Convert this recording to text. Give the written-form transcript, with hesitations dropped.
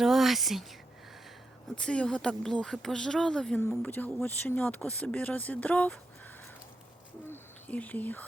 Красень. Оце його так блохи пожрало, він, мабуть, оченятко собі розідрав і ліг.